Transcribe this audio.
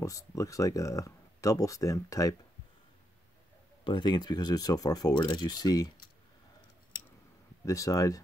Looks like a double stamp type, but I think it's because it's so far forward. As you see, this side.